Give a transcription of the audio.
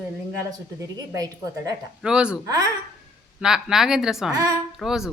లింగాల చుట్టూ తిరిగి బయటకు పోతాడట. రోజు? ఆ? నాగేంద్ర స్వామి రోజు.